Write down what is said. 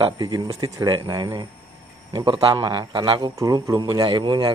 Tak bikin mesti jelek. Nah, ini pertama, karena aku dulu belum punya ilmunya.